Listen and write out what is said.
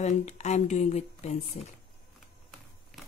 I am doing with pencil.